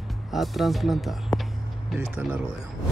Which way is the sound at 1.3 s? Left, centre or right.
Centre.